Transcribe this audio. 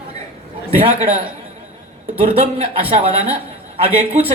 ध्येयाकडं दुर्दम्य आशावादानं आगेकूच.